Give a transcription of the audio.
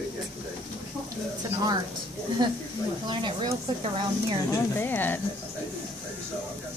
It's an art. You learn it real quick around here. I bet.